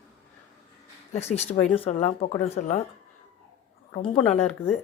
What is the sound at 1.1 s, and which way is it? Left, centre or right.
Speech, left.